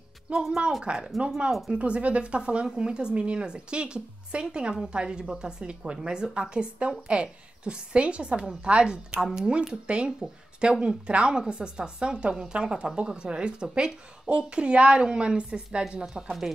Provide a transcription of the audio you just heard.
Normal, cara, normal. Inclusive, eu devo estar falando com muitas meninas aqui que sentem a vontade de botar silicone, mas a questão é, tu sente essa vontade há muito tempo? Tu tem algum trauma com essa situação? Tu tem algum trauma com a tua boca, com o teu nariz, com o teu peito? Ou criaram uma necessidade na tua cabeça?